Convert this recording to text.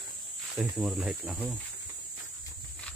ᱥᱟᱹᱦᱤ ᱥᱚᱢᱚᱭ ᱨᱮᱞᱮ ᱦᱮᱡ ᱠᱟᱱᱟ ᱦᱳ᱾